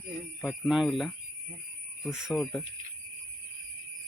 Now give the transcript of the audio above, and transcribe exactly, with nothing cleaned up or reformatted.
Padmavila resort.